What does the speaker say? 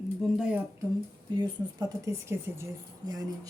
Bunda yaptım. Biliyorsunuz patates keseceğiz. Yani.